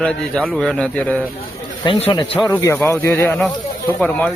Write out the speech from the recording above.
હરાજી ચાલુ છે અને અત્યારે 306 રૂપિયા ભાવ થયો છે આનો સુપર માલ.